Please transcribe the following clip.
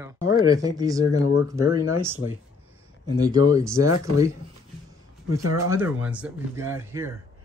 All right, I think these are going to work very nicely, and they go exactly with our other ones that we've got here.